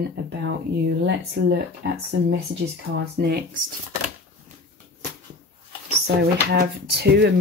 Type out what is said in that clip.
About you. Let's look at some messages cards next. So we have two.